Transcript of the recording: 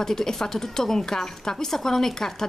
È fatto tutto con carta. Questa qua non è carta.